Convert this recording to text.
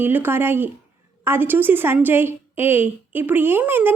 నీళ్లు కారాయి. అది చూసి సంజయ్, ఏ ఇప్పుడు ఏమైందని?